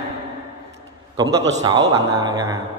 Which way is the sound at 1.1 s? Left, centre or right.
Centre.